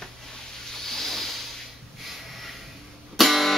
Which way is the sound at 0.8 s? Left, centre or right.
Centre.